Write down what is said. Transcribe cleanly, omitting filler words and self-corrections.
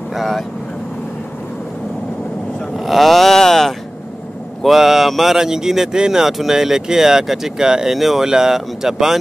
Kwa mara nyingine tena tunaelekea katika eneo la Mtapani.